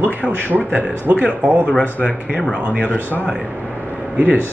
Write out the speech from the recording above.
Look how short that is. Look at all the rest of that camera on the other side. It is